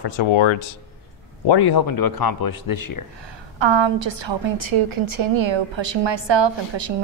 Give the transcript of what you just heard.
Awards. What are you hoping to accomplish this year? Just hoping to continue pushing myself and pushing